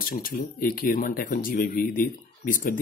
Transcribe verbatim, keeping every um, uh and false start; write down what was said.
ছিল। এই কে এর মানটা এখন জি বাই ভি দিয়ে, ভি স্কোয়ার।